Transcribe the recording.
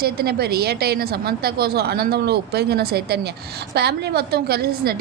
చైతన్యపై react అయిన సమంత కోసం ఆనందంలో ఉప్పొంగిన చైతన్య. ఫ్యామిలీ మొత్తం కలిసి.